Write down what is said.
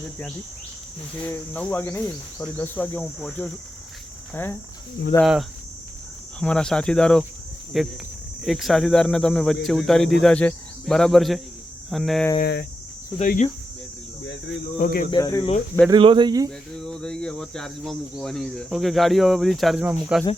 ત્યાંથી જે 9 વાગે નહીં, સોરી, 10 વાગે હું પહોંચ્યો છું. હે, બધા અમારા સાથીદારો, એક એક સાથીદારને તમે વચ્ચે ઉતારી દીધા છે, બરાબર છે. અને શું થઈ ગયું? Battery low. Okay, battery low થઈ ગઈ. બેટરી લો થઈ ગઈ, હવે ચાર્જમાં મૂકવાની છે. ઓકે, ગાડીઓ હવે બધી ચાર્જમાં મુકાશે.